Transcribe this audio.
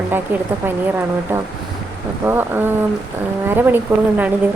ഉണ്ടാക്കിയെടുത്ത പനീറാണ് കേട്ടോ. അപ്പോൾ അരമണിക്കൂർ കൊണ്ടാണ് ഇത്.